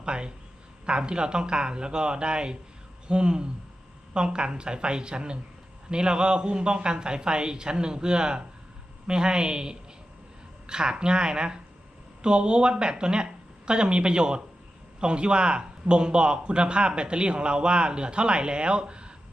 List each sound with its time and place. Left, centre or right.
0.0 s a man's voice: right